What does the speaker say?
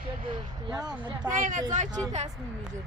نه، جای چی تصمیم می‌گیری؟